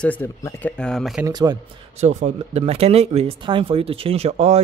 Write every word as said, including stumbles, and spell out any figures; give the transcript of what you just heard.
The mecha- uh, mechanics one. So for the mechanic, when it's time for you to change your oil.